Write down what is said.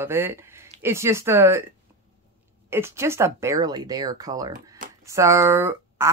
It. It's just a barely there color. So I